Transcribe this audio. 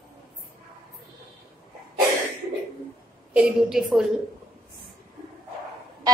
Very beautiful.